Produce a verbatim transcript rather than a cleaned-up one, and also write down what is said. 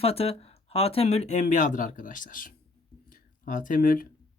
Sıfatı Hatemül Enbiya'dır arkadaşlar. Hatemül.